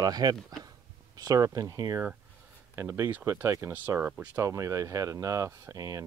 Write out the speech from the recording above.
I had syrup in here, and the bees quit taking the syrup, which told me they'd had enough and